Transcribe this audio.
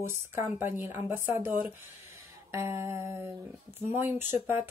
Campanile, Ambassador. W moim przypadku